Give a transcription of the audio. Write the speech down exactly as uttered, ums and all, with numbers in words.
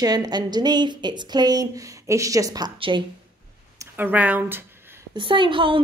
Underneath, it's clean, it's just patchy around the same hole.